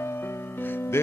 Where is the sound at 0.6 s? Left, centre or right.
Left.